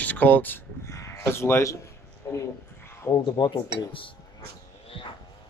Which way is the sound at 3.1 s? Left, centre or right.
Left.